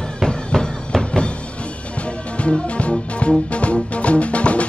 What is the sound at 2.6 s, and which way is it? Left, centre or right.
Music, left.